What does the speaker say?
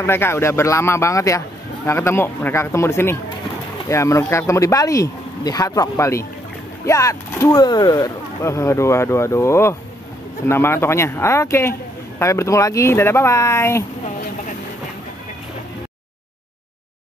Mereka udah berlama banget ya nggak ketemu. Mereka ketemu di sini. Ya, mereka ketemu di Bali, di Hard Rock Bali. Ya, tour. Aduh, aduh, aduh. Senang banget pokoknya. Oke, sampai bertemu lagi. Dadah, bye-bye.